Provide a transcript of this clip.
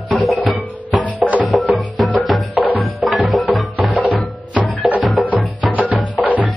(no speech)